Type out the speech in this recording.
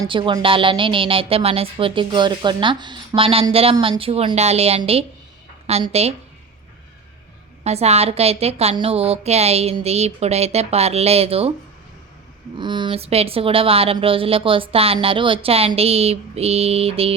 మంచిగా ఉండాలని నేనైతే మనస్ఫూర్తిగా కోరుకున్నా. మనందరం మంచిగా ఉండాలి అండి, అంతే. మా సార్కి అయితే కన్ను ఓకే అయింది, ఇప్పుడైతే పర్లేదు. స్పెట్స్ కూడా వారం రోజులకు వస్తా అన్నారు, వచ్చాయండి. ఇది.